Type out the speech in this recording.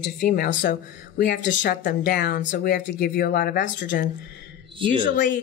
To female, so we have to shut them down. So we have to give you a lot of estrogen. Usually.